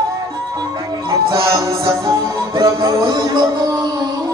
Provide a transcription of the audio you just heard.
36មុខ។